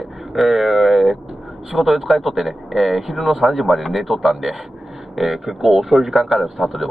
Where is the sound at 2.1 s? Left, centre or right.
Centre.